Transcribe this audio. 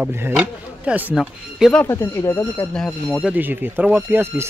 الهايل تاع السنة. اضافه إلى ذلك عندنا هذا الموديل يجي فيه 3 pièces.